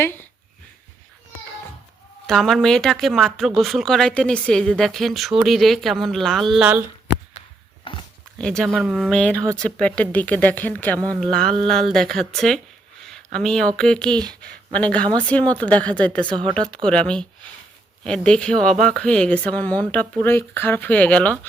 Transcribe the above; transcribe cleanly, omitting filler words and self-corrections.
তো আমার মেয়েটাকে মাত্র গোসল করাইতে নিছে, এই যে দেখেন শরীরে কেমন লাল লাল, এই যে আমার মেয়ের হচ্ছে পেটের দিকে দেখেন কেমন লাল লাল দেখাচ্ছে। আমি ওকে কি মানে ঘামাচির মতো দেখা যাইতেছে, হঠাৎ করে আমি দেখে অবাক হয়ে গেছে, আমার মনটা পুরোই খারাপ হয়ে গেল।